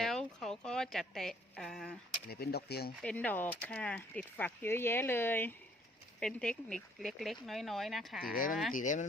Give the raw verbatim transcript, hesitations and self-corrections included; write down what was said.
แล้วเขาก็จะแตะอ่า เลยเป็นดอกเตียง เป็นดอกค่ะ ติดฝักเยอะแยะเลย เป็นเทคนิคเล็กๆ น้อยๆนะคะ ตีแรกมันตีแรกมัน